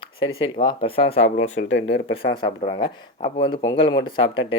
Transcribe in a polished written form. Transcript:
சரி சரி வா பிரசாதம் சாப்பிடுவோம்னு சொல்லிட்டு ரெண்டு பேரும் பிரசாதம் சாப்பிட்றாங்க. அப்போ வந்து பொங்கல் மட்டும் சாப்பிட்டா.